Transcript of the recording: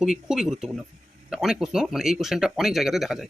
খুবই খুবই গুরুত্বপূর্ণ। অনেক প্রশ্ন, মানে এই কোশ্চেনটা অনেক জায়গাতে দেখা যায়।